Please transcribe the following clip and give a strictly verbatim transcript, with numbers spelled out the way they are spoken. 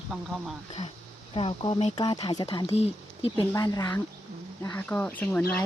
ต้องเข้ามา ค่ะ เราก็ไม่กล้าถ่ายสถานที่ที่เป็นบ้านร้างนะคะ ก็สงวนไว้